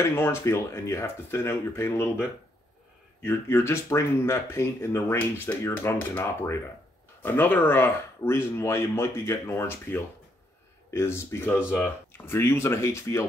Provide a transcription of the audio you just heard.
Getting orange peel and you have to thin out your paint a little bit, you're just bringing that paint in the range that your gun can operate at. Another reason why you might be getting orange peel is because if you're using a HVLP